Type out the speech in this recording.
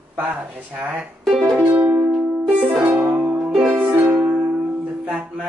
ป้าช้าๆสองสาม the flat.